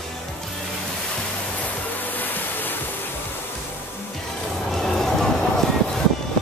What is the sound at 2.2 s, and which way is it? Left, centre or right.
Music, left.